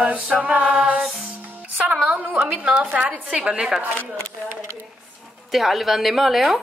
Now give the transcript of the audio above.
Så er der mad nu, og mit mad er færdigt. Se, hvor lækkert. Det har aldrig været nemmere at lave.